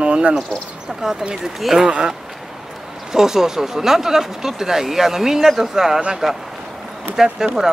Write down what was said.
女の子。高畑充希。うんうん。そうそうそうそう。なんとなく太ってない？みんなとさ、なんか歌ってほら。